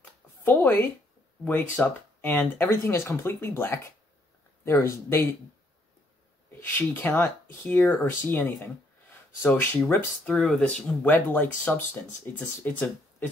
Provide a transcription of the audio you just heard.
Foy wakes up and everything is completely black. She cannot hear or see anything. So she rips through this web-like substance. It's a